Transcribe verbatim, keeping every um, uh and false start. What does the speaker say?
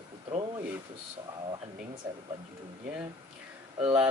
Putro, yaitu soal hening, saya lupa judulnya. Lalu.